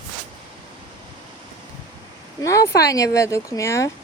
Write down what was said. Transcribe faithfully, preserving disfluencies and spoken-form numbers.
No fajnie według mnie.